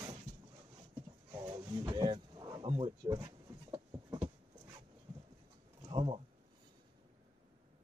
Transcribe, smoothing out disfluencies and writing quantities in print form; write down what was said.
Oh, you man. I'm with you. Come on.